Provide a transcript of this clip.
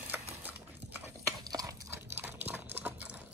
(no speech)